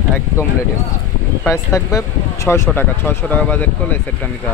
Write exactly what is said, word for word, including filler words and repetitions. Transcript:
একদম latest. Price থাকবে ছয়শো টাকা। ছয়শো টাকা বাজেট করলে এই সেটটা নিতে।